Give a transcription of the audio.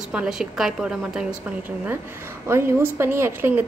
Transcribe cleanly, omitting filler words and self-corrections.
பண்ணல, ஷிக்காய் பவுடர் மட்டும் தான் யூஸ் பண்ணிகிட்டு இருந்தேன். ஆயில் யூஸ் பண்ணி ஆக்சுவலி இங்கே.